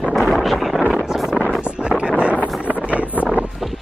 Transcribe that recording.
I'll show you how Christmas works. Look at this. This is.